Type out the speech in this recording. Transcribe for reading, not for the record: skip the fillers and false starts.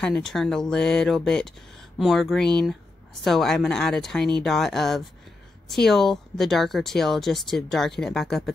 Kind of turned a little bit more green, so I'm going to add a tiny dot of teal, the darker teal, just to darken it back up a